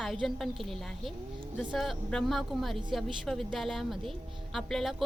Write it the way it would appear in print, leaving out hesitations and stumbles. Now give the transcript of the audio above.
आयोजन पण केलेलं आहे. जसं ब्रह्माकुमारीज या विश्वविद्यालयामध्ये आपल्याला.